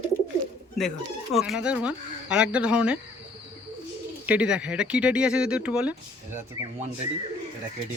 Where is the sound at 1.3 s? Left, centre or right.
Centre.